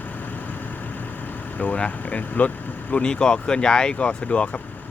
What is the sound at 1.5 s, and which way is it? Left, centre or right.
Speech, left.